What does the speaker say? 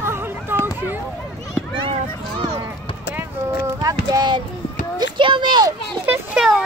$100 shield? No, it's not. Your move. I'm dead. Just kill me. Just kill me.